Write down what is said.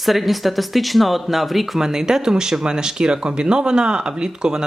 Середньостатистично одна в рік в мене йде, тому що в мене шкіра комбінована, а влітку вона